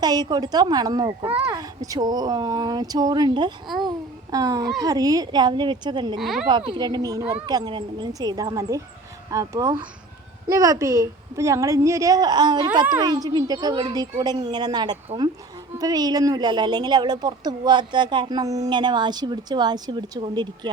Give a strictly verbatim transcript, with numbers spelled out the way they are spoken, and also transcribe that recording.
കൈ കൊടുത്താൽ മണം നോക്കും. ചോ ചോറുണ്ട്, കറി രാവിലെ വെച്ചതുണ്ട്. ഇനിയിപ്പോൾ പാപ്പിക്ക് രണ്ട് മീൻ വറുക്കുക, അങ്ങനെ എന്തെങ്കിലും ചെയ്താൽ മതി. അപ്പോൾ അല്ലേ പാപ്പി? അപ്പോൾ ഞങ്ങൾ ഇനി ഒരു ഒരു പത്ത് പതിനഞ്ച് മിനിറ്റൊക്കെ ഇവിടെ കൂടെ ഇങ്ങനെ നടക്കും. ഇപ്പോൾ വെയിലൊന്നുമില്ലല്ലോ, അല്ലെങ്കിൽ അവൾ പുറത്ത് പോവാത്ത കാരണം ഇങ്ങനെ വാശി പിടിച്ച് വാശി പിടിച്ച് കൊണ്ടിരിക്കുക.